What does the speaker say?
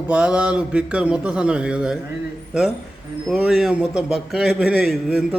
పాదాలు పిక్కలు మొత్తం సన్నమైనాయి కదా. ఓ మొత్తం బక్కగా అయిపోయినాయి. ఎంత.